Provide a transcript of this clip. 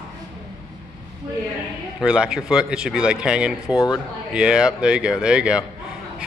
Relax your foot. It should be like hanging forward. Yep, there you go, there you go.